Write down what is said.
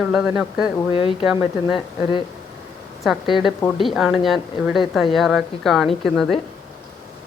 ഉള്ളതിനൊക്കെ ഉപയോഗിക്കാൻ പറ്റുന്ന ഒരു ചക്കയുടെ പൊടി ആണ് ഞാൻ ഇവിടെ തയ്യാറാക്കി കാണിക്കുന്നത്.